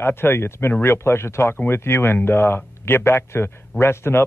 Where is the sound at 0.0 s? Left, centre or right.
Left.